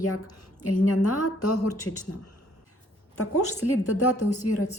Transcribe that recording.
Як льняна та горчична. Також слід додати у свій раціон.